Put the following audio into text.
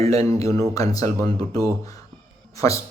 ಕಳ್ಳನ್ಗೂ ಕನಸಲ್ಲಿ ಬಂದ್ಬಿಟ್ಟು ಫಸ್ಟ್.